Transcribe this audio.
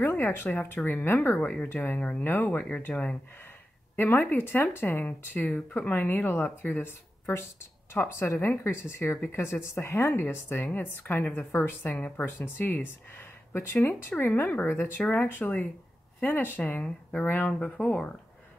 Really actually have to remember what you're doing or know what you're doing. It might be tempting to put my needle up through this first top set of increases here because it's the handiest thing. It's kind of the first thing a person sees. But you need to remember that you're actually finishing the round before.